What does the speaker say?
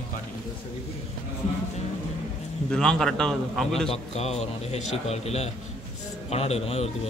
இதெல்லாம் கரெக்டாக வருது. கம்ப்யூட்டர் பக்கா வரும். அப்படியே ஹெச்டி குவாலிட்டியில் படம் எடுக்கிற மாதிரி வருது.